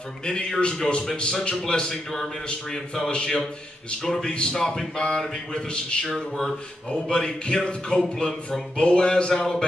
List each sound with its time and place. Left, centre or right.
0.2 s speech: left
4.3 s speech: left